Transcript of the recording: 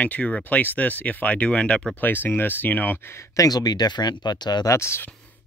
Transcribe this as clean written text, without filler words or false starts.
To replace this, if I do end up replacing this, you know, things will be different, but that's